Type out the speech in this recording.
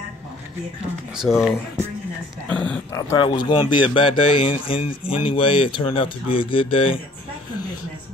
So I thought it was going to be a bad day. Anyway, it turned out to be a good day.